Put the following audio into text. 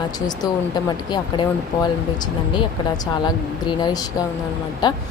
చూస్తూ ఉంటే మటుకి అక్కడే ఉండిపోవాలనిపించిందండి. అక్కడ చాలా గ్రీనరిష్గా ఉందన్నమాట.